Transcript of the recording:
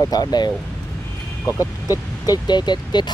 Hơi thở đều. Còn cái.